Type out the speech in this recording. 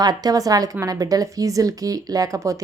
అత్యవసరాలకి, మన బిడ్డల ఫీజులకి, లేకపోతే.